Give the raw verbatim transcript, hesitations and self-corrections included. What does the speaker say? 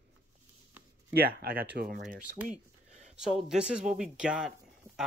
Yeah, I got two of them right here. Sweet. So this is what we got.